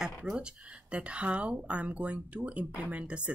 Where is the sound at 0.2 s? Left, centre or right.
Centre.